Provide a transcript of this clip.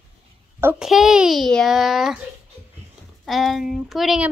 Okay, I'm putting.